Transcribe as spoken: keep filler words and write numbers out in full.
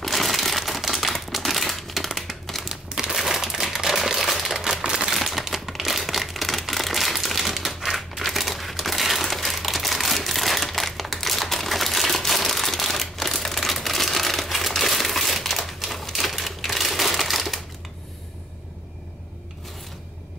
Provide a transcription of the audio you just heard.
(no speech)